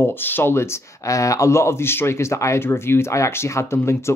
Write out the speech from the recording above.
Solid. A lot of these strikers that I had reviewed, I actually had them linked up